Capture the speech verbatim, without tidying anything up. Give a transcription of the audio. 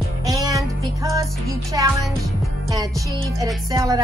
And because you challenge and achieve and excel at